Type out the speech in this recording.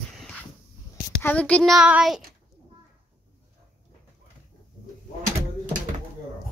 Have a good night.